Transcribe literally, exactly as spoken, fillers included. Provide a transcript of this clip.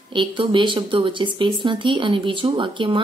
એક તો બે શબ્દો વચ્ચે સ્પેસ નથી અને બીજું વાક્યમાં.